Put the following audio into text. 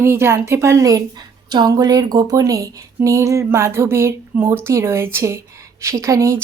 তিনি জানতে পারলেন জঙ্গলের গোপনে নীল মাধবের মূর্তি রয়েছে। সেখানেই।